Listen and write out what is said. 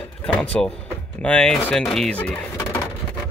Console, nice and easy.